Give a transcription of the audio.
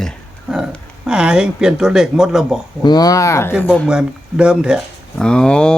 เออ มหาเฮงเปลี่ยนตัวเลขหมดแล้วบ่ ว้าย มันจึงบ่เหมือนเดิมแท้ เอา